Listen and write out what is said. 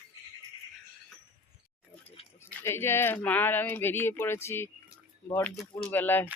এই যে মা আর আমি বেরিয়ে পড়েছি ভর দুপুর বেলায়।